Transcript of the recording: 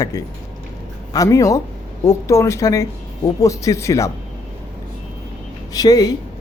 থাকে। আমিও উক্ত অনুষ্ঠানে উপস্থিত ছিলাম। সেই।